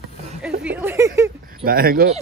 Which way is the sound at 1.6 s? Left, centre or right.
Right.